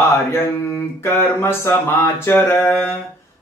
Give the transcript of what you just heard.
कार्यं कर्म समाचर।